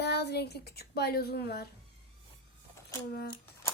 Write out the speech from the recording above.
Beyaz renkli küçük balyozum var. Sonra.